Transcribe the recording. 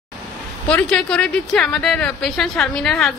পরিচয় করে দিচ্ছি আমাদের পেশেন্ট শারমিনের।